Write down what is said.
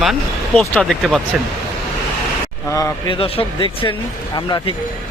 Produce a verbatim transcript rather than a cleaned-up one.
Poster দেখতে পাচ্ছেন। আহ, প্রিয় দর্শক, দেখছেন আমরা ঠিক।